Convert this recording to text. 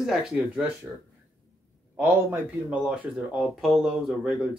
This is actually a dress shirt. All of my Peter Meloche shirts, they're all polos or regular